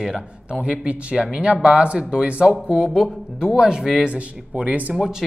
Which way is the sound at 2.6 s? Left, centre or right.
Centre.